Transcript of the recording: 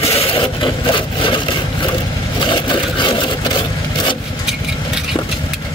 (no speech)